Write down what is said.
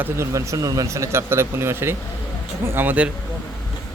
নূর mansion, নূর ম্যানশনের চারতলায় পূর্ণিমা শাড়ি। এবং আমাদের।